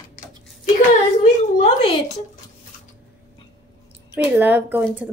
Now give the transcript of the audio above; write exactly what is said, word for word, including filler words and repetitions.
Because we love it. We love going to the